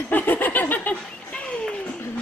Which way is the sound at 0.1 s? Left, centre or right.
Left.